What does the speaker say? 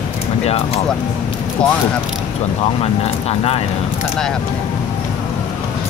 มันจะออก ส่วนท้องอะครับ ส่วนท้องมันนะทานได้นะ ทานได้ครับ